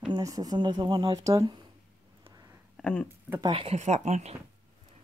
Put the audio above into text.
And this is another one I've done. And the back of that one.